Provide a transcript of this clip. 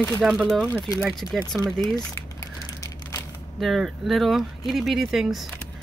Link it down below if you'd like to get some of these. They're little itty bitty things.